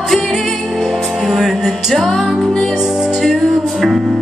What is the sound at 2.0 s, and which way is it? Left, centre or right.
Music, centre.